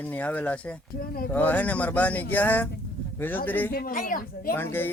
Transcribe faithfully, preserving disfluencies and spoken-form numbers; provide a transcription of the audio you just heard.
આવેલા છે. તો હવે હે ને મારા બાની ગયા હે વેજોદરી, કારણ કે.